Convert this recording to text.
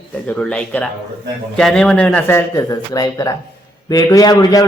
तर जरूर लाईक करा. चॅनेल नवीन असेल तर सबस्क्राईब करा. भेटूया पुढच्या.